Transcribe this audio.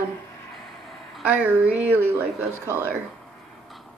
I really like this color.